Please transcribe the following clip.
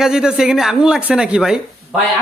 দেখা যাইতেছে এখানে আগুন লাগছে নাকি ভাই? ভাই।